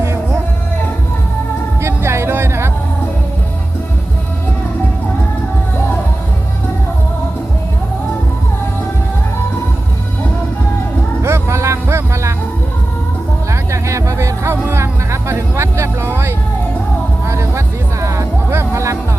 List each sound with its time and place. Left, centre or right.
1.8 s music: right
11.2 s music: right
13.5 s music: right